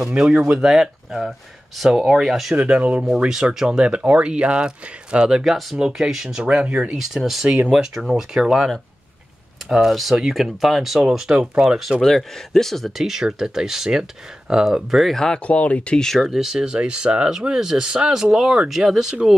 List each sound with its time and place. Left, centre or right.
0.2 s speech: centre
2.5 s speech: right
3.5 s speech: centre
5.4 s speech: centre
12.0 s speech: centre
15.1 s speech: centre
15.4 s speech: left
16.2 s speech: centre